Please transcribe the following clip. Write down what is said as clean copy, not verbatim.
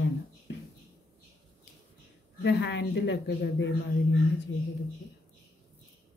ഇത് ഹാൻഡിലൊക്കെ അതേമാതിരി തന്നെ ചെയ്തെടുക്കുക.